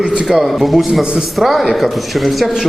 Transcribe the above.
Дуже цікава бабусина сестра, яка тут в Чернівцях.